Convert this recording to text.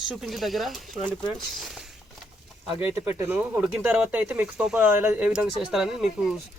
చూపించే దగ్గర చూడండి ఫ్రెండ్స్, అవి అయితే పెట్టాను. ఉడికిన తర్వాత అయితే మీకు తోప ఎలా ఏ విధంగా చేస్తారని మీకు.